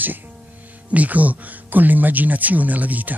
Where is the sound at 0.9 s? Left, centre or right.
Right.